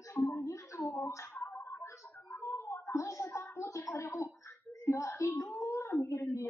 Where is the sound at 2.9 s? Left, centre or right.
Left.